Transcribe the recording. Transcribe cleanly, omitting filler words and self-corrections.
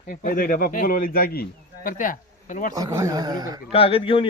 बापू बोलवली जागी. परत्या त्याला व्हॉट्सअप कागद घेऊन.